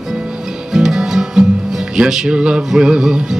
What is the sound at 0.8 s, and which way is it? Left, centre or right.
Music, centre.